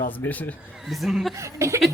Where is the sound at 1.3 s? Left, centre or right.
Right.